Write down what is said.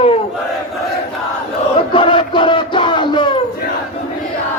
করে করে চালো।